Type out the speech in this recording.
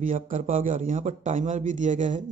भी आप कर पाओगे। और यहाँ पर टाइमर भी दिया गया है।